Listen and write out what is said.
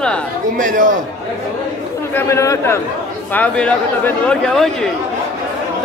O melhor. O lugar melhor nós estamos. Mas o melhor que eu tô vendo hoje é onde?